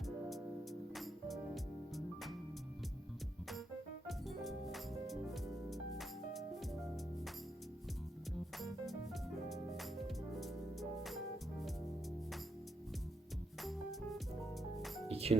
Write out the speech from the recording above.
2.